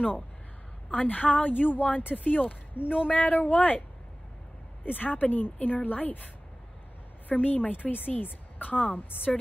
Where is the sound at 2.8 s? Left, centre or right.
Right.